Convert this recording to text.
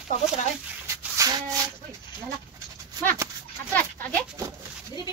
Pabos ra eh. Yes. Uy, lala. Ma, atras, kage.